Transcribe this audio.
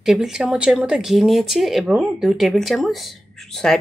Table চামচের মতো ঘি নিয়েছি এবং 2 টেবিল চামচ সয়াবিন।